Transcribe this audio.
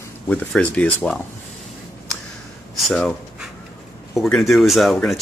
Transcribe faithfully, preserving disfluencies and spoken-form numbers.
with the Frisbee as well. So what we're gonna do is uh, we're gonna